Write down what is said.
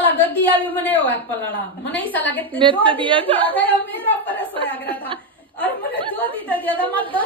लगा दिया भी मैंने वो एप्पल वाला, मने ऐसा लगे मेरे तो दिया था। यो मेरा पर्स होया करा था। और मैंने ज्योति तो दिया था, मैं 10।